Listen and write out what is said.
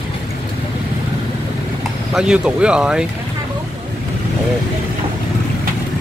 Bao nhiêu tuổi rồi? 24 tuổi. Ồ.